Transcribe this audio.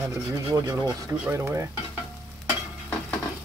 And as usual, give it a little scoot right away.